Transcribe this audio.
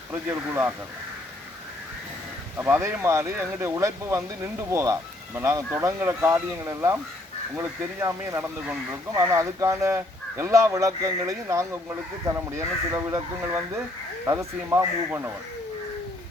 பிரச்சனைக்குள்ளாக்கலாம். அப்போ அதே மாதிரி எங்களுடைய உழைப்பு வந்து நின்று போகாது. இப்போ நாங்கள் தொடங்குகிற காரியங்கள் எல்லாம் உங்களுக்கு தெரியாமையே நடந்து கொண்டிருக்கும். ஆனால் அதுக்கான எல்லா விளக்கங்களையும் நாங்கள் உங்களுக்கு தர முடியும். ஏன்னா சில விளக்கங்கள் வந்து ரகசியமாக மூவ் பண்ணுவோம்.